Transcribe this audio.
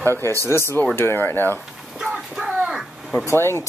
Okay, so this is what we're doing right now. We're playing